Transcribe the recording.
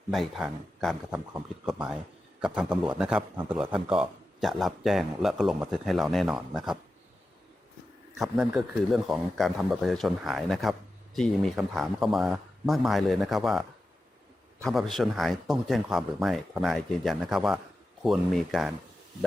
ในทางการกระทำความผิดกฎหมายกับทางตำรวจนะครับ ทางตำรวจท่านก็จะรับแจ้งและก็ลงบันทึกให้เราแน่นอนนะครับ ครับนั่นก็คือเรื่องของการทำบัตรประชาชนหายนะครับ ที่มีคำถามเข้ามามากมายเลยนะครับว่า ทำบัตรประชาชนหายต้องแจ้งความหรือไม่ทนายยืนยันนะครับว่าควรมีการ